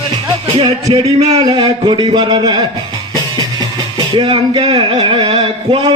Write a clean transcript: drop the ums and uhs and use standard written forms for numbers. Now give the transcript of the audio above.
என் செடி மேல கொடி வர்ற அங்க.